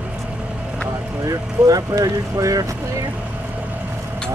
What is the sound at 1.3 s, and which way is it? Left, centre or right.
Speech, right.